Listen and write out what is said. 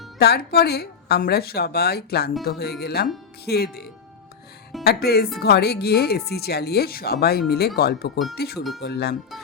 তারপরে আমরা সবাই ক্লান্ত হয়ে গেলাম খেয়ে দিয়ে। একটা ঘরে গিয়ে এসি চালিয়ে সবাই মিলে গল্প করতে শুরু করলাম।